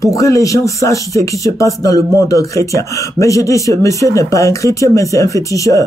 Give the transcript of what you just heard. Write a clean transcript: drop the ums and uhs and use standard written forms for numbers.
Pour que les gens sachent ce qui se passe dans le monde chrétien. Mais je dis, ce monsieur n'est pas un chrétien, mais c'est un féticheur.